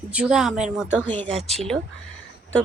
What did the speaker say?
জুড়া আমের মতো হয়ে যাচ্ছিল। তো।